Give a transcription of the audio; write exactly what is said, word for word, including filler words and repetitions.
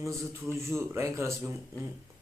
Kırmızı turuncu renk arası bir.